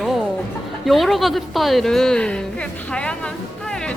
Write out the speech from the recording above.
여러 가지 스타일을. 그 다양한 스타일을.